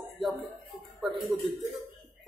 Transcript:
ये आपके cooking pattern को देखते हैं।